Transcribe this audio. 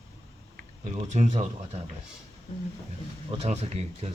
요 전사하고 똑같잖아 봐요. 오창석이.